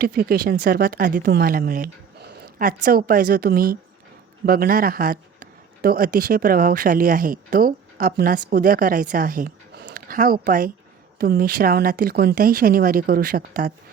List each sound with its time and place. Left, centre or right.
0.0 s a woman's voice: right